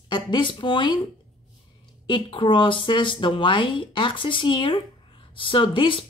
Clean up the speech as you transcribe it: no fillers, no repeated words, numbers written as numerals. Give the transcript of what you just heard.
At this point, it crosses the y-axis here. So this